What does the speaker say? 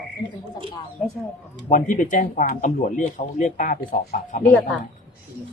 ไม่ได้เป็นผู้จัดการ ไม่ใช่ค่ะ วันที่ไปแจ้งความตำรวจเรียกเขาเรียกป้าไปสอบปากคำ เรียกค่ะ อะไรบ้างไหม